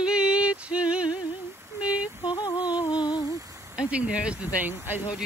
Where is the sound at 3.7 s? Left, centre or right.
Right.